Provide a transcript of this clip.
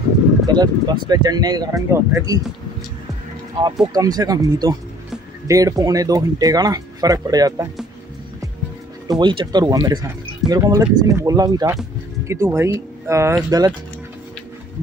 गलत बस पे चढ़ने के कारण क्या होता है कि आपको कम से कम नहीं तो 1.5 पौने 2 घंटे का ना फ़र्क पड़ जाता है। तो वही चक्कर हुआ मेरे साथ। मेरे को मतलब किसी ने बोला भी था कि तू भाई गलत।